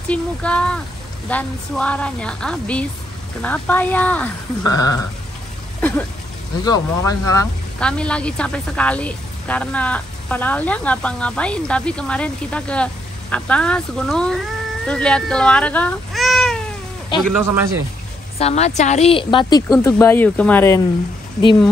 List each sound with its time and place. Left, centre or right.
0.1 s speech: centre
5.8 s a sound: centre
6.6 s speech: centre
18.4 s a woman's voice: centre